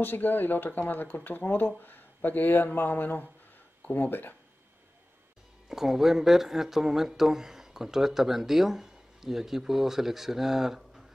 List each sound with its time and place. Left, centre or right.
0.0 s speech: left
5.7 s speech: centre